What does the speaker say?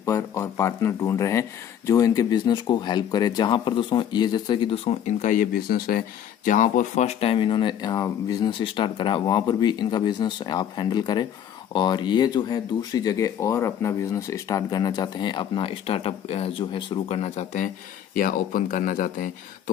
पर और पार्टनर ढूंढ रहे हैं जो इनके बिजनेस को हेल्प करे। जहां पर दोस्तों ये जैसे कि दोस्तों इनका ये बिजनेस है, जहां पर फर्स्ट टाइम इन्होंने बिजनेस स्टार्ट करा, वहां पर भी इनका बिजनेस आप हैंडल करें। और ये जो है दूसरी जगह और अपना बिजनेस स्टार्ट करना चाहते हैं, अपना स्टार्टअप जो है शुरू करना चाहते हैं या ओपन करना चाहते हैं। तो।